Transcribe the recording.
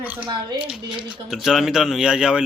नाव आहे. तर चला मित्रांनो, या जेवायला.